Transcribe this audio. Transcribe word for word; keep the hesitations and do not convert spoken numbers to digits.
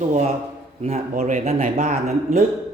ตัวนะบริเวณด้านในบ้านนั้นลึก